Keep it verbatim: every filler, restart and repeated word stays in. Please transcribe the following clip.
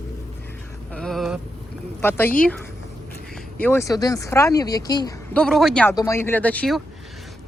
Е, Паттайї. І ось один з храмів, який. Доброго дня до моїх глядачів.